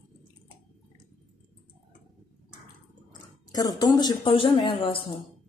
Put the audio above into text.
كنربطوهم باش يبقاو جامعين راسهم.